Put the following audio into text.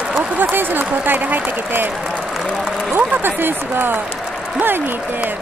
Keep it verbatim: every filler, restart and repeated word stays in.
大久保選手の交代で入ってきて、大畑選手が前にいて。